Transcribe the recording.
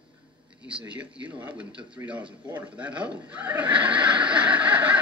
And he says, yeah, you know, I wouldn't took $3.25 for that hose.